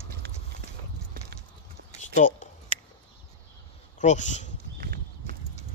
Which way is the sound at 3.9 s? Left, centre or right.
Left.